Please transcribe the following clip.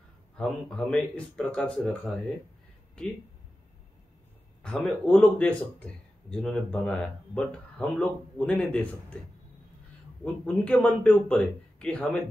हमें इस प्रकार से रखा है कि हमें वो लोग दे सकते हैं जिन्होंने बनाया, बट हम लोग उन्हें नहीं दे सकते। उनके मन पे ऊपर है कि हमें।